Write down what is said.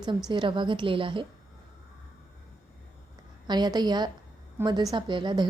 चमचे रवा घेतलेला आहे आणि आता यामध्येच आपल्याला दही.